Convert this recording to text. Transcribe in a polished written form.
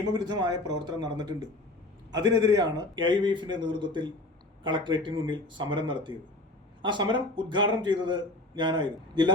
നിയമവിരുദ്ധമായ പ്രവർത്തനം നടന്നിട്ടുണ്ട്. അതിനെതിരെയാണ് AIYFന്റെ നേതൃത്വത്തിൽ കളക്ടറേറ്റിന് മുന്നിൽ സമരം നടത്തിയത്. ആ സമരം ഉദ്ഘാടനം ചെയ്തത് ഞാനായിരുന്നു. ജില്ലാ